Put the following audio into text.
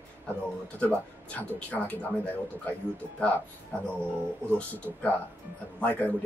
例えばちゃんと聞かなきゃダメだよとか言うとか、脅すとか、毎回無理。